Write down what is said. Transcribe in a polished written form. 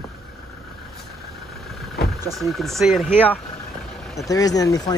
Just so you can see and hear that there isn't any funny.